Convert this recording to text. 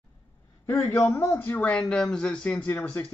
Here we go, multi-randoms at CNC number 60.